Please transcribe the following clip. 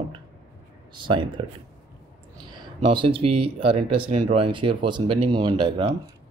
Sine 30. Now since we are interested in drawing shear force and bending moment diagram,